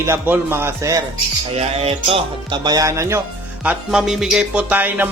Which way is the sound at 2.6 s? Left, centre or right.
Centre.